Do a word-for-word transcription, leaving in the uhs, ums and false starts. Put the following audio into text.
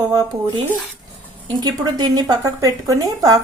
కోవా పూరి. ఇంక ఇప్పుడు దీన్ని పక్కకు పెట్టుకుని పాకం.